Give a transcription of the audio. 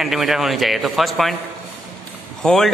Centimetre होनी चाहिए। तो first point, hold.